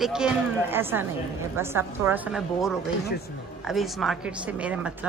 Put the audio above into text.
लेकिन ऐसा नहीं है, बस अब थोड़ा सा मैं बोर हो गई हूँ अभी इस मार्केट से। मेरे मतलब।